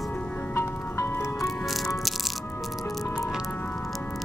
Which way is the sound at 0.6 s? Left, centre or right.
Left.